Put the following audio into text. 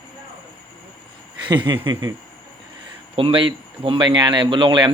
ผมไปงานในโรงแรม